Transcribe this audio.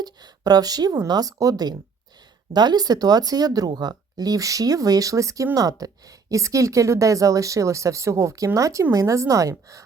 Правшів у нас 1. Далі ситуація друга. Лівші вийшли з кімнати. І скільки людей залишилося всього в кімнаті, ми не знаємо.